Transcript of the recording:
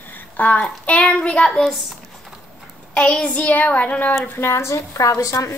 And we got this AZO, I don't know how to pronounce it, probably something.